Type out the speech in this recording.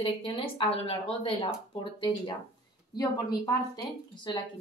Direcciones a lo largo de la portería. Yo, por mi parte, que soy la que